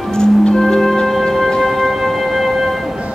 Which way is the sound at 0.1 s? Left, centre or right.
Left.